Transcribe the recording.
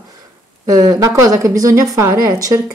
La cosa che bisogna fare è cercare.